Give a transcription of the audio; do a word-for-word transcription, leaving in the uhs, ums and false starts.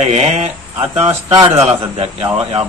हें आतां स्टार्ट जाला सद्याक ह्या ह्या.